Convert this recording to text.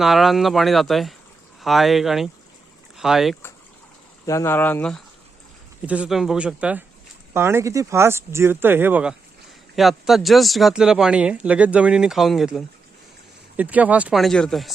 नारळांना पाणी जात आहे, हा एक आणि हा एक. या नारळांना इथे सुद्धा तुम्ही बघू शकता पाणी किती फास्ट जिरतंय. हे बघा, हे आत्ता जस्ट घातलेलं पाणी आहे, लगेच जमिनीने खाऊन घेतलं. इतक्या फास्ट पाणी जिरतंय.